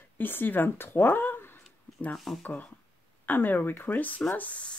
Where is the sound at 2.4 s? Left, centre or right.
Left.